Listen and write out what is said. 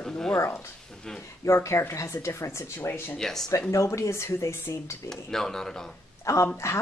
In the world. Your character has a different situation. Yes. But nobody is who they seem to be. No, not at all. How